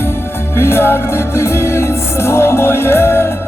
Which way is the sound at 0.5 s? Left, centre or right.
Left.